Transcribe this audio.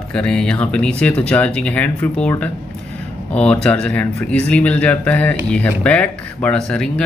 करें यहाँ पे नीचे तो charging hand free port है और charger hand free easily मिल जाता है। ये है बैक, बड़ा सा रिंगर।